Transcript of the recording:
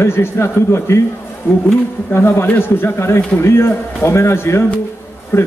Registrar tudo aqui, o grupo carnavalesco Jacaré em Folia, homenageando o